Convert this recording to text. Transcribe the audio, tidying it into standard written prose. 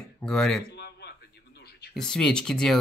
Говорит. И свечки делают.